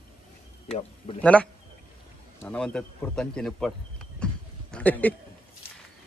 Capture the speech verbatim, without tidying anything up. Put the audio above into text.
ನನ್ನ ನನ್ನ ಒಂತ ಪುರ್ತ ಅಂಚೆ ನಿಪ್ಪಡ್.